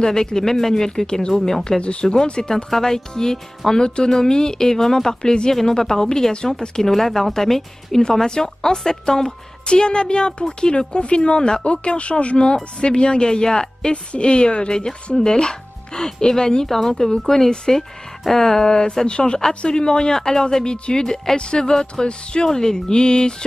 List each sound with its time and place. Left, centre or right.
0.0 s speech: left
1.8 s speech: left
2.2 s speech: left
2.5 s speech: centre
6.8 s a woman's voice: centre; by 13.9 s left
14.1 s speech: left
14.7 s speech: left
16.6 s a woman's voice: centre
20.6 s speech: left
21.0 s speech: left
22.0 s speech: left
22.5 s speech: centre